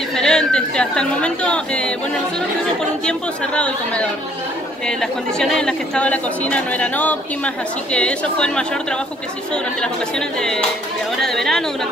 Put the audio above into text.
Diferente, hasta el momento, bueno, nosotros tuvimos por un tiempo cerrado el comedor. Las condiciones en las que estaba la cocina no eran óptimas, así que eso fue el mayor trabajo que se hizo durante las vacaciones de ahora de verano, durante